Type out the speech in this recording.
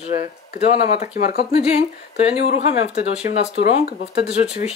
Że gdy ona ma taki markotny dzień, to ja nie uruchamiam wtedy 18 rąk, bo wtedy rzeczywiście